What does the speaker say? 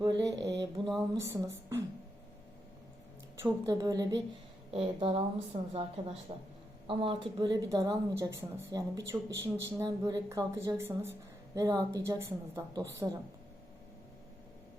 Böyle bunalmışsınız. Çok da böyle bir daralmışsınız arkadaşlar. Ama artık böyle bir daralmayacaksınız. Yani birçok işin içinden böyle kalkacaksınız ve rahatlayacaksınız da dostlarım.